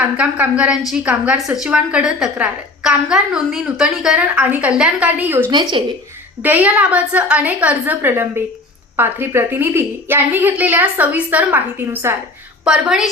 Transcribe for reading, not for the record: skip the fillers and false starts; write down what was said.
बांधकाम कामगारांची कामगार सचिवांकडे तक्रार. कामगार नोंदणी नूतनीकरण आणि कल्याणकारी योजनेचे देय लाभाचे अनेक अर्ज प्रलंबित. पाथरी प्रतिनिधी यांनी घेतलेल्या सविस्तर माहितीनुसार परभणी.